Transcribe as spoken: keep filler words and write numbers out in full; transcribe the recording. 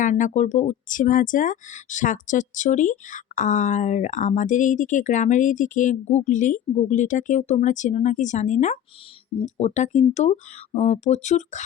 রান্না করব উচ্ছে ভাজা, শাক চচ্চড়ি, আর আমাদের এইদিকে গ্রামের এইদিকে গুগলি, গুগলিটা কেউ তোমরা চেনো নাকি জানি না, ওটা কিন্তু প্রচুর।